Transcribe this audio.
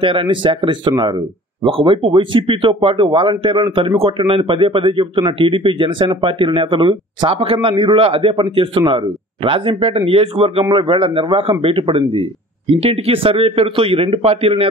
సమాచారాన్ని సేకరిస్తున్నారు. ఒకవైపు వైసీపీతో పాటు వాలంటీర్లను తరిమికొట్టండి పదే పదే చెబుతున్న టీడీపీ, జనసేన పార్టీల నేతలు చాప కింద నీరులా అదే పని చేస్తున్నారు. రాజంపేట నియోజకవర్గంలో వీళ్ల నిర్వాహకం బయటపడింది. ఇంటింటికి సర్వే పేరుతో ఈ రెండు పార్టీల